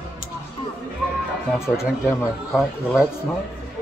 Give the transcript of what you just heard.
Going for a drink down the park with the lads tonight.